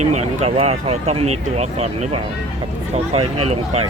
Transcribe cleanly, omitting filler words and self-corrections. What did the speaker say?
เหมือนกับว่าเขาต้องมีตั๋วก่อนหรือเปล่าครับเขาค่อยให้ลงไป